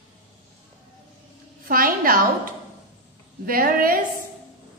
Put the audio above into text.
Find out where is